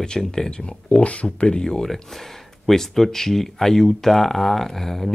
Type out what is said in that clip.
Centesimo o superiore. Questo ci aiuta a